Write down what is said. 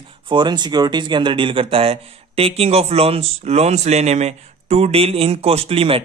Foreign securities के अंदर deal करता है। Taking of loans, loans लेने में, to deal in costly matter.